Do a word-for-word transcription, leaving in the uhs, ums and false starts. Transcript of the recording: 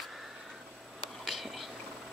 Okay.